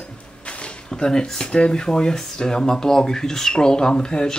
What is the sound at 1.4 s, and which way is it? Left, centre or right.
Speech, left.